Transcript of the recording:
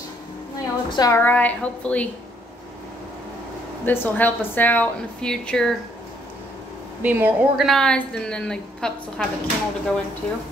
It looks all right. Hopefully this will help us out in the future. Be more organized, and then the pups will have a kennel to go into.